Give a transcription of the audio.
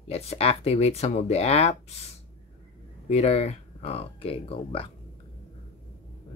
Let's activate some of the apps. Twitter. Okay, go back.